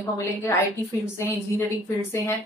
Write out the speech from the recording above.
को मिलेंगे, IT field से हैं, इंजीनियरिंग फील्ड से हैं।